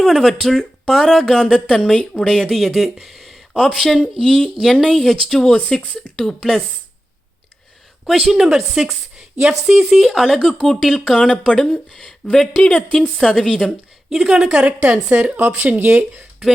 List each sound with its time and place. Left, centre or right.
0.0 s speech: centre
3.0 s a sound: centre
3.6 s speech: centre
4.2 s speech: centre
6.0 s speech: centre
8.0 s a woman's voice: centre
10.2 s speech: centre
11.2 s speech: centre
12.7 s speech: left
13.1 s speech: centre
14.3 s a woman's voice: centre; by 16.2 s right